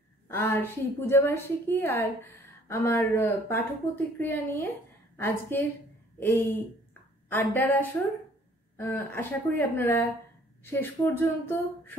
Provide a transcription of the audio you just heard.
আর সেই পূজাবার্ষিকী আর আমার পাঠপ্রতিক্রিয়া নিয়ে আজকের এই আড্ডার আসর। আশা করি আপনারা শেষ পর্যন্ত।